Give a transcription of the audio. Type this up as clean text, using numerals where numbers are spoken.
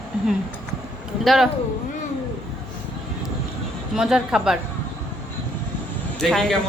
ধরো, মজার খাবার। দেখি কেমন।